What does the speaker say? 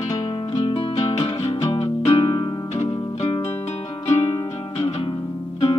(no speech)